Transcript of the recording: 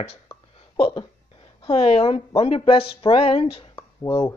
What? Hey, I'm your best friend. Well,